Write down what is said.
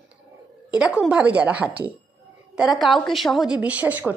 এরকমভাবে যারা হাঁটে তারা কাউকে সহজে বিশ্বাস করতে।